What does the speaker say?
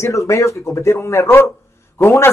Los medios que cometieron un error con una